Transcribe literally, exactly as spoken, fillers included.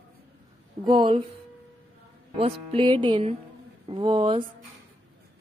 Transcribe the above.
Golf was played in was.